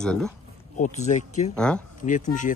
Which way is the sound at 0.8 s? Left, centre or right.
Centre.